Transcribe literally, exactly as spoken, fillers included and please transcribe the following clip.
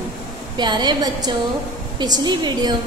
प्यारे बच्चों, पिछली वीडियो।